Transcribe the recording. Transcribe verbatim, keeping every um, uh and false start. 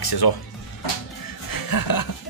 Så.